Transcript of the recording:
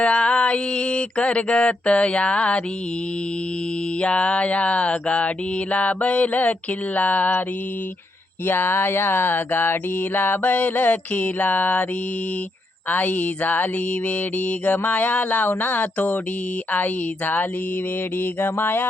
आई कर ग तयारी, या या गाडीला बैल खिल्लारी, या या गाडीला बैल खिलारी. आई झाली वेडी ग माया लावना थोडी, आई झाली वेडी ग माया.